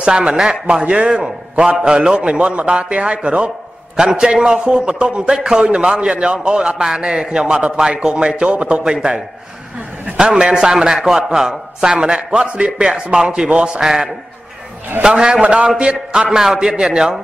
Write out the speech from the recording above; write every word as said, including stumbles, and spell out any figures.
សាមណៈរបស់យើងគាត់លោកនិមន្តមកដល់ផ្ទះហើយគោរព កាន់ចេញមកហួសបន្ទប់បន្តិចឃើញត្មងញាតិញោម អូយអត់បានទេ ខ្ញុំអត់ទៅថ្វាយគុំទេ ចូលបន្ទប់វិញទៅ។ អើមិនមែនសាមណៈគាត់ផង សាមណៈគាត់ស្លៀកពាក់ស្បង់ជីវរស្អាត ទៅហៅម្ដងទៀតអត់មកទៀតញាតិញោម។